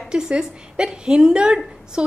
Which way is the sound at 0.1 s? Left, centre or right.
Centre.